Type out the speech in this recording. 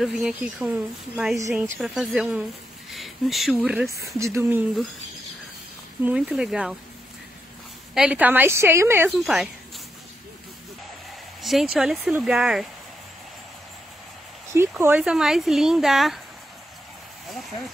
Eu vim aqui com mais gente pra fazer um churras de domingo. Muito legal. É, ele tá mais cheio mesmo, pai. Gente, olha esse lugar. Que coisa mais linda.